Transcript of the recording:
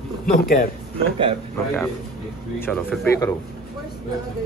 No cap. No cap. No cap. चलो फिर पे करो।